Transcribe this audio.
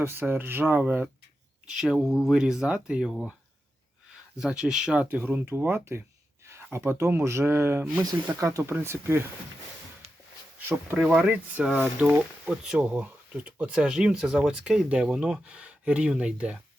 Все ржаве, ще вирізати його, зачищати, ґрунтувати, а потім уже мысль така, то, в принципі, щоб приваритися до оцього. Тут оце ж рівне, це заводське йде, воно рівне йде.